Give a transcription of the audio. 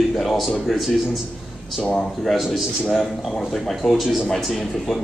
That also had great seasons. So congratulations to them. I want to thank my coaches and my team for putting